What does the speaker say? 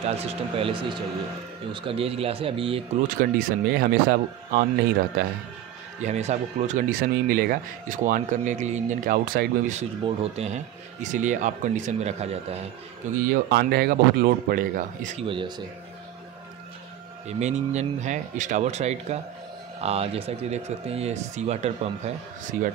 Install system पहले से ही चाहिए। ये उसका गेज ग्लास है। अभी ये क्लोज कंडीशन में हमेशा ऑन नहीं रहता है, ये हमेशा आपको क्लोज कंडीशन में ही मिलेगा। इसको ऑन करने के लिए इंजन के आउटसाइड में भी स्विच बोर्ड होते हैं, इसीलिए ऑफ कंडीशन में रखा जाता है, क्योंकि ये ऑन रहेगा बहुत लोड पड़ेगा इसकी वजह से। ये मेन इंजन है स्टारबोर्ड साइड का। जैसा कि देख सकते हैं ये सी वाटर पंप है। सी वाटर।